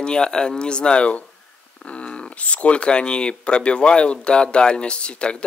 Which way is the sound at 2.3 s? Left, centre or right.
Left.